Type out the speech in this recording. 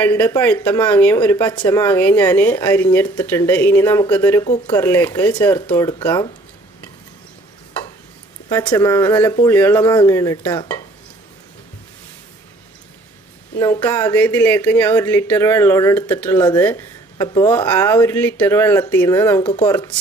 രണ്ട് പഴുത്ത മാങ്ങയും ഒരു പച്ച മാങ്ങയും ഞാൻ അരിഞ്ഞെടുത്തിട്ടുണ്ട്. ഇനി നമുക്കിതൊരു കുക്കറിലേക്ക് ചേർത്ത് കൊടുക്കാം. പച്ചമാങ്ങ നല്ല പുളിയുള്ള മാങ്ങയാണ് കേട്ടോ. നമുക്കാകെ ഇതിലേക്ക് ഞാൻ 1 ലിറ്റർ വെള്ളമാണ് എടുത്തിട്ടുള്ളത്. അപ്പോൾ ആ 1 ലിറ്റർ വെള്ളത്തിൽ നിന്ന് നമുക്ക് കുറച്ച്